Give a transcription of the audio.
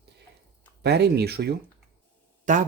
Перемішую та